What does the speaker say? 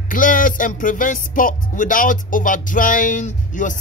Clears and prevents spots without over drying your.